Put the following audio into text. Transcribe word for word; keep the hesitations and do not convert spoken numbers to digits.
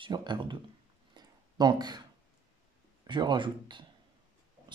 Sur R deux. Donc, je rajoute.